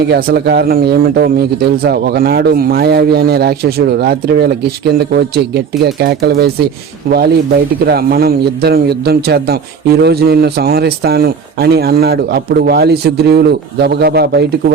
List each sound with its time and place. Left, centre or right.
0.1 s a man's voice: right
7.9 s a man's voice: right